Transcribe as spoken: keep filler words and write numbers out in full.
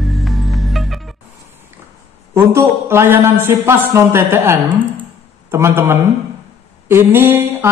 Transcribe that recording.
Untuk layanan SIPAS non T T M, teman-teman, ini